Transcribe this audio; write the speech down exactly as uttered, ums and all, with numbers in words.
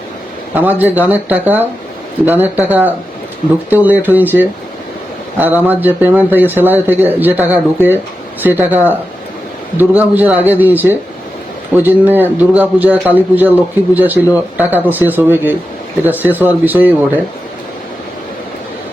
আমার যে গানের টাকা, গানের টাকা ঢুকতেও লেট হয়েছে। আর আমার যে পেমেন্ট থেকে, স্যালারি থেকে যে টাকা ঢুকে, সে টাকা দুর্গাপূজার আগে দিয়েছে। ওই জন্যে দুর্গা পূজা, কালী পূজা, লক্ষ্মী পূজা ছিল, টাকা তো শেষ হবে কি, এটা শেষ হওয়ার বিষয়ই বটে।